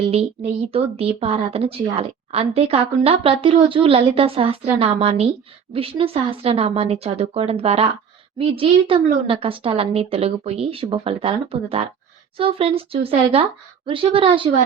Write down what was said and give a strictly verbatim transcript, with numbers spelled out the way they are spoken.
వెళ్ళి నెయ్యితో దీపారాధన చేయాలి. అంతేకాకుండా ప్రతిరోజు లలిత సహస్రనామాన్ని, విష్ణు సహస్రనామాన్ని చదువుకోవడం ద్వారా మీ జీవితంలో ఉన్న కష్టాలన్నీ తొలగిపోయి శుభ ఫలితాలను పొందుతారు. సో ఫ్రెండ్స్, చూశారుగా వృషభ రాశి వారి.